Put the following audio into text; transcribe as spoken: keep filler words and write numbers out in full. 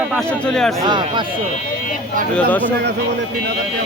পাঁচশো চলে আসছে। পাঁচশো। প্রিয় দর্শক।